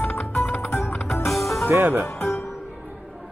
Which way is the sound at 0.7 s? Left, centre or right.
Left.